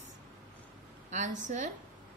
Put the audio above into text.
Answer.